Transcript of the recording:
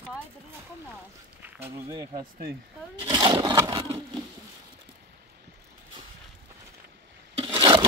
روزه خسته.